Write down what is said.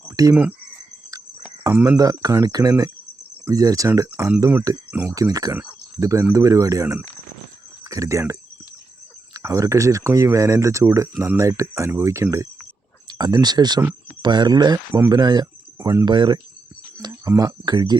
ടീമും അമ്മ എന്താ കാണിക്കണമെന്ന് വിചാരിച്ചാണ്ട് അന്തം വിട്ട് നോക്കി നിൽക്കുകയാണ്. ഇതിപ്പോൾ എന്ത് പരിപാടിയാണെന്ന് കരുതിയാണ്ട്. അവർക്ക് ശരിക്കും ഈ വേനലിന്റെ ചൂട് നന്നായിട്ട് അനുഭവിക്കുന്നുണ്ട്. അതിനുശേഷം പയറിലെ വമ്പനായ വൺപയർ അമ്മ കഴുകി.